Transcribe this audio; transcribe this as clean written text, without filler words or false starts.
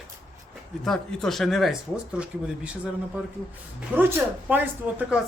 І так, і то ще не весь воск, трошки буде більше зараз на парку. Коротше, панство, така.